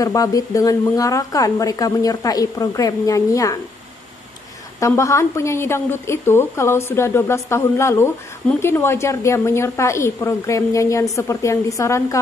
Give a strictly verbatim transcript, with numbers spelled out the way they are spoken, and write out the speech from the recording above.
Terbabit dengan mengarahkan mereka menyertai program nyanyian. Tambahan penyanyi dangdut itu, kalau sudah dua belas tahun lalu, mungkin wajar dia menyertai program nyanyian seperti yang disarankan.